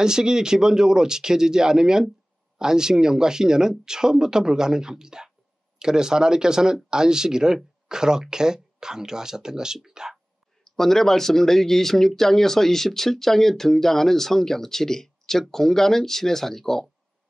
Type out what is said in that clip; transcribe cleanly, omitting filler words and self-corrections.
안식일이 기본적으로 지켜지지 않으면 안식년과 희년은 처음부터 불가능합니다. 그래서 하나님께서는 안식일을 그렇게 강조하셨던 것입니다. 오늘의 말씀 레위기 26장에서 27장에 등장하는 성경 지리, 즉 공간은 시내산이고